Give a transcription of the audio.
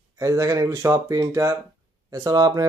এই দেখেন, এগুলি সব প্রিন্টার। এছাড়াও আপনি